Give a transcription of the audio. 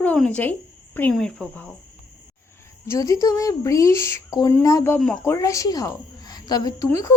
অনুযায়ী প্রেমের প্রবাহ। যদি তুমি বৃষ, কন্যা বা মকর রাশির হও, তবে তুমি খুব।